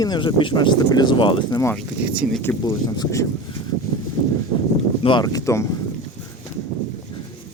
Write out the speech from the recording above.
Ціни вже більш-менш стабілізувались, нема вже таких цін, які були там, скажімо, 2 роки тому.